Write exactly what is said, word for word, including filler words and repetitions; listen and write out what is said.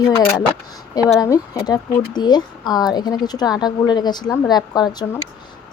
হয়ে গেল। এবার আমি এটা পুর দিয়ে, আর এখানে কিছুটা আটা গুলে রেখেছিলাম র্যাপ করার জন্য।